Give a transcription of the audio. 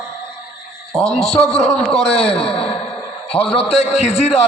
অংশগ্রহণ করেন। হযরতে খিজির।